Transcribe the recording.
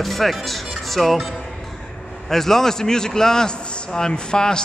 Effect. So as long as the music lasts, I'm fast.